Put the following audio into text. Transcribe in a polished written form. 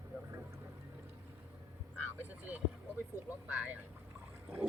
อ้าวไปซื่อๆว่าไปผูกล็อกตายอ่ะ